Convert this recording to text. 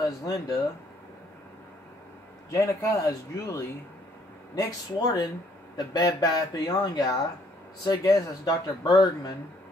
As Linda, Janica as Julie, Nick Swardson, the Bed Bath Beyond guy, Sid Gates as Dr. Bergman.